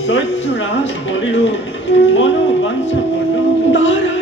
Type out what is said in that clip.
দৈত্যৰাজ বলিৰো মনোবাঞ্ছা পূৰ্ণ।